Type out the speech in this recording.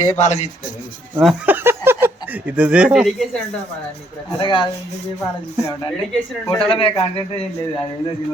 సేపు ఆలోచిస్తుంది. ఇంతసేపు. డెడికేషన్ ఉంటుంది మన అన్ని. అదే కాదు, ఎంతసేపు ఆలోచించినా డెడికేషన్. ఫోటోల మీద కాన్సన్ట్రేషన్ లేదు, అదేదో.